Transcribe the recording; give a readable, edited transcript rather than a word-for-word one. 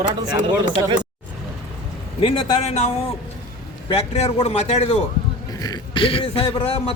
ಹೋರಾಟದ ಸಂದರ್ಭದಲ್ಲಿ ಸಕ್ಕರೆ ನಿನ್ನೆ ತಾನೇ ನಾವು ಫ್ಯಾಕ್ಟ್ರಿಯವ್ರು ಕೂಡ ಮಾತಾಡಿದೆವು. ಇಲ್ರಿ ಸಾಹೇಬ್ರ.